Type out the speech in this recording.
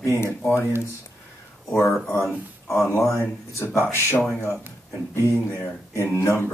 Being an audience or online. It's about showing up and being there in numbers.